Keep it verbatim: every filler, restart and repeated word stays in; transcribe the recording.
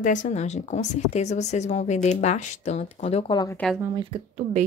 Dessa não, gente. Com certeza vocês vão vender bastante. Quando eu coloco aqui, as mamães ficam tudo bem.